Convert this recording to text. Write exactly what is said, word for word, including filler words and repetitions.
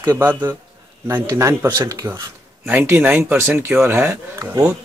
के बाद निन्यानवे परसेंट क्योर। निन्यानवे परसेंट क्योर है वो।